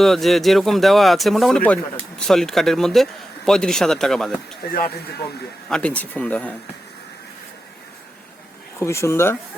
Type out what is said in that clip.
যেরকম দেওয়া আছে মোটামুটি সলিড কাঠের মধ্যে 35,000 টাকা বাজেট। এই যে 8 ইঞ্চি কম দিয়ে। 8 ইঞ্চি ফোম দেওয়া, হ্যাঁ, খুবই সুন্দর।